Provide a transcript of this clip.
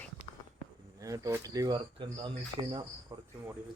പിന്നെ totally work എന്താണെന്ന് വെച്ച് കഴിഞ്ഞാൽ കുറച്ച് മോഡിഫൈ.